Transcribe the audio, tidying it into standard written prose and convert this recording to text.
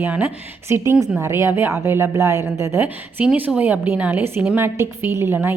Sittings நிறையாவே அவைலபிளாக இருந்தது. சினிசுவை அப்படின்னாலே சினிமேட்டிக் ஃபீல் இல்லைனா.